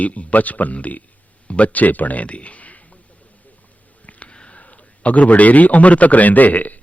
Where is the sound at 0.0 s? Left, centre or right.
Left.